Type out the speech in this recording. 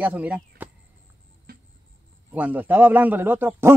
Mira. Cuando estaba hablándole el otro, ¡pum!